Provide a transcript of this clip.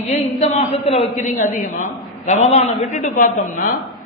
ஏன் இந்த மாசத்துல வைக்கிறீங்க அதிகமா? ரமலானை விட்டுட்டு பார்த்தோம்னா